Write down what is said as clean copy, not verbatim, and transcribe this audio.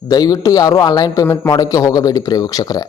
ದಯವಿಟ್ಟು ಯಾರೂ online payment ಮಾಡೋಕ್ಕೆ ಹೋಗಬೇಡಿ ಪ್ರಿಯ ವೀಕ್ಷಕರೇ.